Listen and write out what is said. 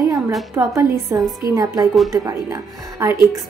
আমরা properly sunscreen apply করতে পারি না। আর।